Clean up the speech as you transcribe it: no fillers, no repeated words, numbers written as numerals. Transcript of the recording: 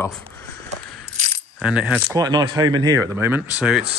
Off. And it has quite a nice home in here at the moment, so it's